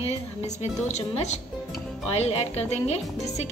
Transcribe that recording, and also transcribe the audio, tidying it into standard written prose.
हम इसमें 2 चम्मच ऑयल ऐड कर देंगे, जिससे कि